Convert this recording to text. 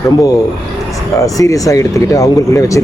ரொம்ப சீரியஸாக எடுத்துக்கிட்டு அவங்களுக்குள்ளே வச்சு.